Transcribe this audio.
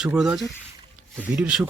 শুরু করে দেওয়া যাক। তো ভিডিওটি শুরু।